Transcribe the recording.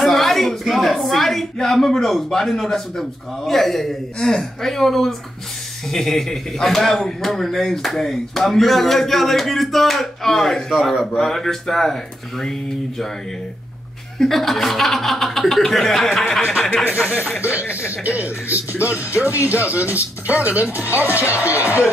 Karate? Peanut Karate? Yeah, I remember those, but I didn't know that's what that was called. Yeah. How you don't know what's I'm bad with remembering names and things. But I remember Yeah, let me get it started. All right. Start her up, bro. I understand. Green Giant. This is the Dirty Dozens Tournament of Champions.